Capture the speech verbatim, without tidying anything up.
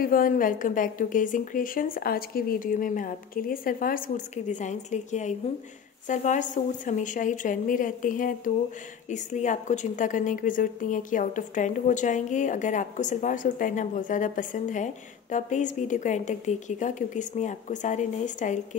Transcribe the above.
Everyone, welcome back to Gazing Creations. आज की video में मैं आपके लिए सलवार सूट्स के डिज़ाइंस लेके आई हूँ। सलवार सूट्स हमेशा ही ट्रेंड में रहते हैं, तो इसलिए आपको चिंता करने की ज़रूरत नहीं है कि out of trend हो जाएंगे। अगर आपको सलवार सूट पहनना बहुत ज़्यादा पसंद है तो आप प्लीज़ वीडियो को एंड तक देखिएगा, क्योंकि इसमें आपको सारे नए स्टाइल के।